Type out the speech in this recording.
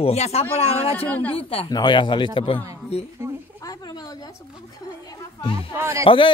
Y a sapo la agarró la churumbita. No, ya saliste pues. Ay, pero me dolió eso. Ok.